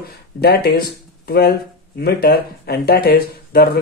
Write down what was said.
that is 12 meter, and that is the